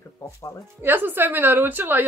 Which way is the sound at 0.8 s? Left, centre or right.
Right.